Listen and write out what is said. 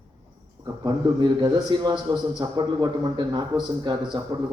ఒక పండు. మీరు గజ శ్రీనివాస్ కోసం చప్పట్లు కొట్టమంటే నా కోసం కాదు, చప్పట్లు.